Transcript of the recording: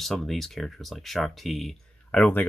Some of these characters like Shaak Ti, I don't think